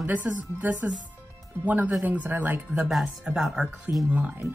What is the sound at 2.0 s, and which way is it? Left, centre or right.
Speech, right.